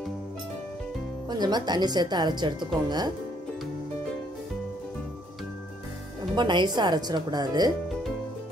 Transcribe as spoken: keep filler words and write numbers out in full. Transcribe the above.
கொஞ்சமாக தண்ணி சேர்த்து அரைச்சி எடுத்துக்கோங்க. ரொம்ப நைஸாக அரைச்சிடக்கூடாது.